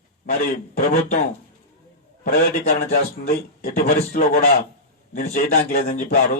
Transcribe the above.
మరి ప్రభుత్వం ప్రైవేటీకరణ చేస్తుంది, ఎట్టి పరిస్థితుల్లో కూడా నేను చేయడానికి లేదని చెప్పి ఆ రోజు.